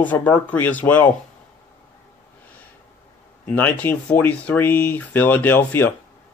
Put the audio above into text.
For Mercury as well. 1943, Philadelphia.